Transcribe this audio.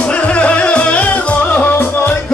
Elo, majko.